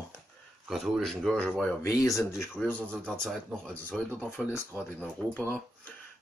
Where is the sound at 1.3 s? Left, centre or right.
Centre.